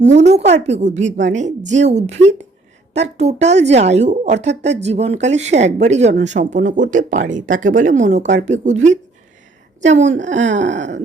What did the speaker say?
মনোকার্পিক উদ্ভিদ মানে যে উদ্ভিদ তার টোটাল যে আয়ু, অর্থাৎ তার জীবনকালে সে একবারই জনন সম্পন্ন করতে পারে, তাকে বলে মনোকার্পিক উদ্ভিদ। যেমন